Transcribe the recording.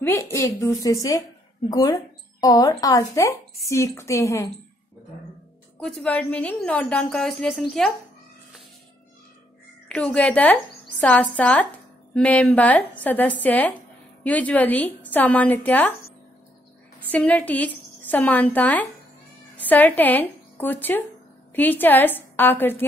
वे एक दूसरे से गुण और आदतें सीखते हैं। कुछ word meaning note down करो इस लेसन की। अब टुगेदर साथ साथ, मेंबर सदस्य, यूजुअली सामान्यतया, सिमिलरिटीज समानताएं, सर्टेन कुछ, फीचर्स आकृतियां।